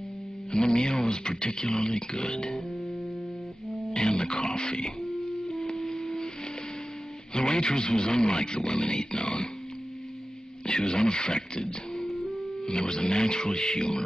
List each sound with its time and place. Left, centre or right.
0.5 s speech: centre
3.9 s speech: centre
5.0 s music: centre
5.7 s a sound: centre
7.3 s speech: centre
10.7 s speech: centre
11.6 s music: centre
12.6 s speech: left